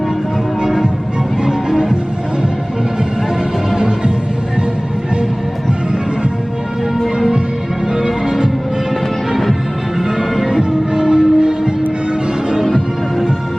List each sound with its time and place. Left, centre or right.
0.6 s music: centre
3.8 s music: right
7.9 s music: centre
9.3 s music: centre
10.2 s music: centre
10.9 s music: right